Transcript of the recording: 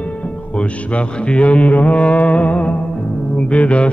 خوشبختیم را به.